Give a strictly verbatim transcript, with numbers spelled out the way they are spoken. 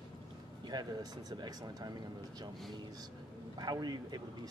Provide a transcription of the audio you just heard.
You had a sense of excellent timing on those jump knees. How were you able to be